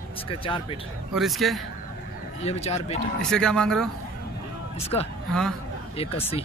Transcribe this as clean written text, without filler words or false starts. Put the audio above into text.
इसके 4 फीट। और इसके? ये भी 4 फीट। इसके क्या मांग रहे हो? इसका? हाँ। 180।